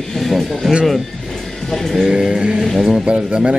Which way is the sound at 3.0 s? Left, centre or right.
Right.